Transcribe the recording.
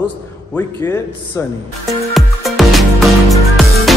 Wicked Sunny.